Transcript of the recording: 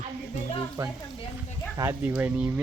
હાર્દિકભાઈ ની.